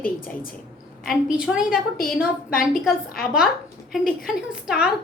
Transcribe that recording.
চাইছে। অ্যান্ড পিছনেই দেখো ten of pentacles আবার, অ্যান্ড এখানেও স্টার।